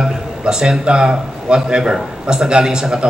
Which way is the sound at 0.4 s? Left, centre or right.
Right.